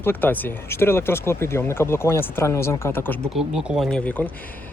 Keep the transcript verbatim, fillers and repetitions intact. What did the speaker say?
Комплектації: чотири електросклопідйомника, блокування центрального замка, а також блокування вікон.